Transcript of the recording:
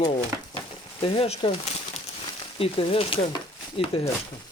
Знову ТГшка, і ТГшка, і ТГшка.